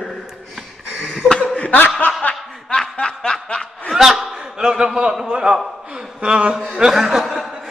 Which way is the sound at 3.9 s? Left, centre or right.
Centre.